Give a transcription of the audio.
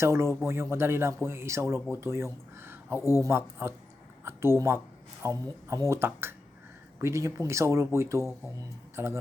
Isaulo po nyo, madali lang po isaulo po ito yung umak at atumak, amutak. Pwede nyo pong isaulo po ito kung talaga.